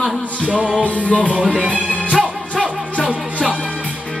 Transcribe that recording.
上我的，唱唱唱唱。